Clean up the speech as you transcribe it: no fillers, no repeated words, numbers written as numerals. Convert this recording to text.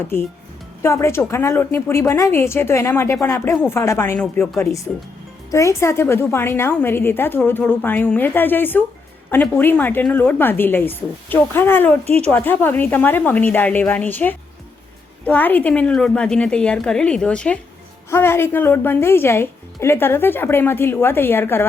હતી. તો આપણે ચોખાના લોટની પૂરી બનાવીએ છીએ, તો એના માટે પણ આપણે હુંફાળા પાણીનો ઉપયોગ કરીશું. તો એક સાથે બધું પાણી ના ઉમેરી દેતા થોડું થોડું પાણી ઉમેરતા જઈશું અને પૂરી માટેનો લોટ બાંધી લઈશું. ચોખાના લોટથી ચોથા ભાગની તમારે મગની દાળ લેવાની છે. તો આ રીતે મેં એનો લોટ બાંધીને તૈયાર કરી લીધો છે. હવે આ રીતનો લોટ બંધાઈ જાય એટલે તરત જ આપણે એમાંથી લુવા તૈયાર કરવા.